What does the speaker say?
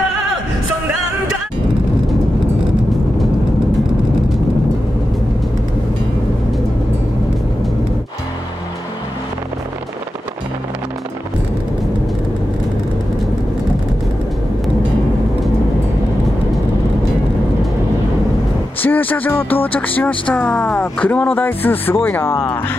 駐車場到着しました。車の台数すごいな。